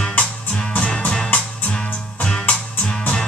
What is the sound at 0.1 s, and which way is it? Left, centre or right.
Music, left.